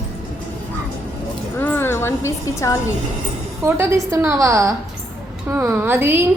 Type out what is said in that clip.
One పీస్కి చాలు. Photo తీస్తున్నావా? అది.